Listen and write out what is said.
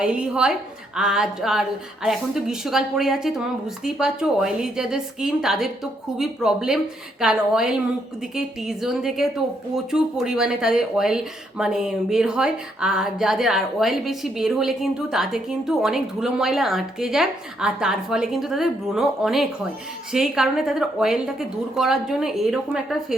Oily হয়। আর আর আর এখন তো গ্রীষ্মকাল পড়ে যাচ্ছে, তোমরা বুঝতেই পারছো, অয়েলি যাদের স্কিন তাদের তো খুবই প্রবলেম, কারণ অয়েল মুখ দিকে টি জোন থেকে তো প্রচুর পরিমাণে তাদের অয়েল মানে বের হয়। আর যাদের আর অয়েল বেশি বের হলে কিন্তু তাতে কিন্তু অনেক ধুলো ময়লা আটকে যায়, আর তার ফলে কিন্তু তাদের ব্রণ অনেক হয়। সেই কারণে তাদের অয়েলটাকে দূর করার জন্য এরকম একটা।